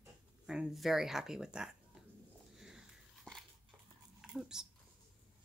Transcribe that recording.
I'm very happy with that. Oops.